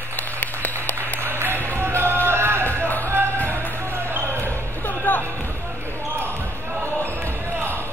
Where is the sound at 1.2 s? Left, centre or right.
Right.